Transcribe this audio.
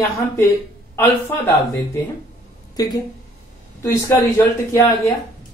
यहां पे अल्फा डाल देते हैं, ठीक है, तो इसका रिजल्ट क्या आ गया?